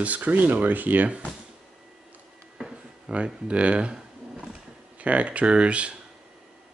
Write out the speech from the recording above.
The screen over here, right, the characters.